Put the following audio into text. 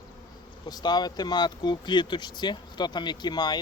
Поставити матку у кліточці, хто там які має.